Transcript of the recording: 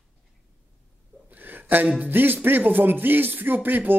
And these people, from these few people,